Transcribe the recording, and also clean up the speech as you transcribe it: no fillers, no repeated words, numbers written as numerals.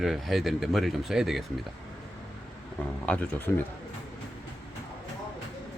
해야 되는데 머리를 좀 써야 되겠습니다. 아주 좋습니다.